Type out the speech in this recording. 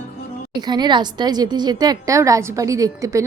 এখানে রাস্তায় যেতে যেতে একটা রাজবাড়ি দেখতে পেলাম।